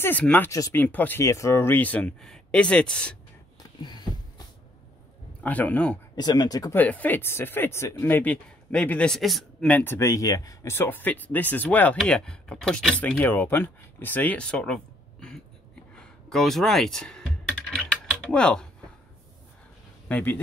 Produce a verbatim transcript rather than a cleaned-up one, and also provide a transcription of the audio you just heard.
Is this mattress being put here for a reason? Is it... I don't know. Is it meant to go? But it fits. It fits. It maybe, maybe this is meant to be here. It sort of fits this as well here. If I push this thing here open, you see, it sort of goes right. Well, maybe it